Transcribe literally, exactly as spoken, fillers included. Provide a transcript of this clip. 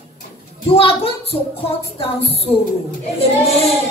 You are going to cut down sorrow. Amen.